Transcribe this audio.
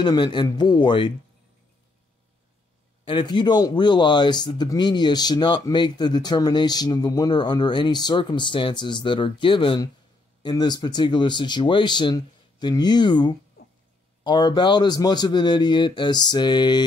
And void. And if you don't realize that the media should not make the determination of the winner under any circumstances that are given in this particular situation, then you are about as much of an idiot as, say,